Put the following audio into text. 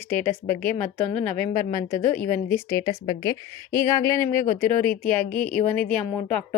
Status ಬಗ್ಗೆ, ಮತ್ತೊಂದು November ಮಂತದ್ದು Yuvanidhi status ಬಗ್ಗೆ. ಈಗಾಗಲೇ ನಿಮಗೆ ಗೊತ್ತಿರೋ ರೀತಿಯಾಗಿ ಯುವನಿಧಿ ಅಮೌಂಟು.